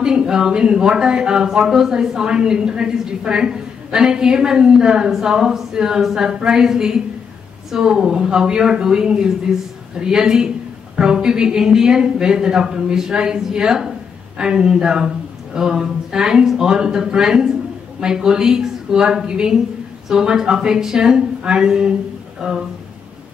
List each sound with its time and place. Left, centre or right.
0.0 s speech: centre